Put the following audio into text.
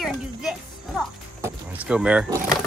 And do this. Huh. Let's go, Mare.